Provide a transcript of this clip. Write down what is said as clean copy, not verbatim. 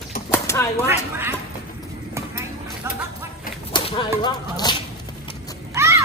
Hay quá. Hay quá.